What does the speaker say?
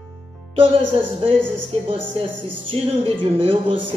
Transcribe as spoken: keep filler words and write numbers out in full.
Todas as vezes que você assistir um vídeo meu, você